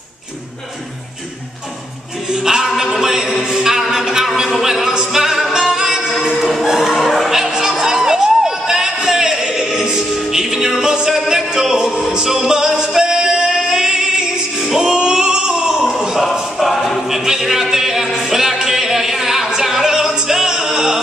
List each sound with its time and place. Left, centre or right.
2.3 s a capella: centre
4.0 s music: centre
6.3 s music: centre
6.6 s music: centre
7.6 s a sound: centre
10.8 s yodeling: centre
11.5 s music: centre
15.0 s a sound: centre
16.2 s music: centre
17.1 s a sound: centre
20.2 s music: centre